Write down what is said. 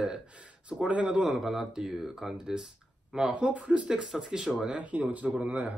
そこら辺がどうなのかなっていう感じです。まあ、ホープフルステークス皐月賞はね、非の打ちどころのない。